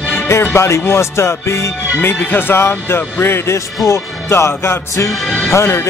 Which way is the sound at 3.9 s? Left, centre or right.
Left.